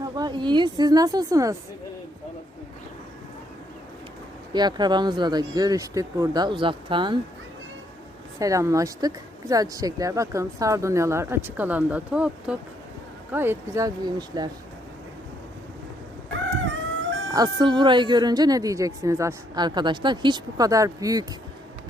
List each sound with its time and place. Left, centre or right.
0.0 s speech: centre
4.5 s speech: centre
8.4 s speech: centre
17.3 s speech: centre